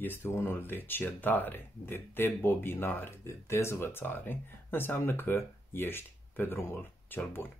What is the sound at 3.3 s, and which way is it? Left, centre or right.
Speech, left.